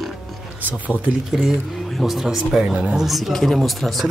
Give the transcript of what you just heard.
Só falta ele querer mostrar as pernas, né? Se querer mostrar as